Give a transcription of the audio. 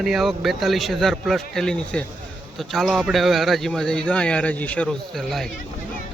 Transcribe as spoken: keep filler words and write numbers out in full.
આવક બેતાલીસ હજાર પ્લસ ઠેલીની છે. તો ચાલો, આપણે હવે હરાજીમાં જઈએ. જો, અહીંયા હરાજી શરૂ છે લાઈવ.